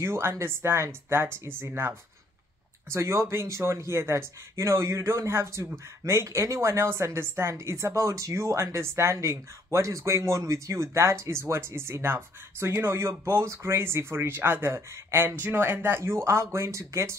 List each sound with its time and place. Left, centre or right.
0.0 s speech: right